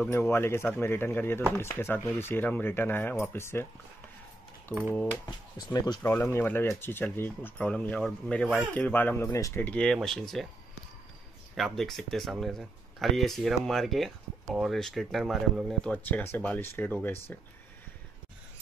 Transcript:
लोग ने वो वाले के साथ में रिटर्न कर दिया था, तो इसके साथ में भी सीरम रिटर्न आया वापस से। तो इसमें कुछ प्रॉब्लम नहीं है, मतलब ये अच्छी चल रही है, कुछ प्रॉब्लम नहीं है। और मेरे वाइफ के भी बाल हम लोग ने स्ट्रेट किए हैं मशीन से, आप देख सकते हैं सामने से। खाली ये सीरम मार के और स्ट्रेटनर मारे हम लोग ने, तो अच्छे खासे बाल स्ट्रेट हो गए इससे।